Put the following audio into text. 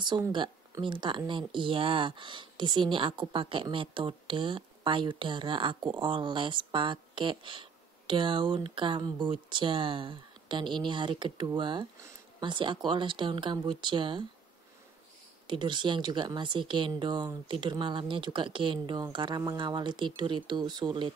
Langsung nggak minta nen? Iya, di sini aku pakai metode payudara aku oles pakai daun kamboja. Dan ini hari kedua masih aku oles daun kamboja. Tidur siang juga masih gendong, tidur malamnya juga gendong karena mengawali tidur itu sulit.